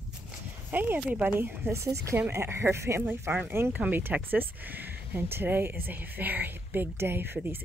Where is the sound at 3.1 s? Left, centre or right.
Right.